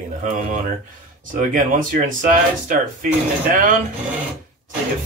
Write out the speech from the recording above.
Being a homeowner. So again, once you're inside, start feeding it down till you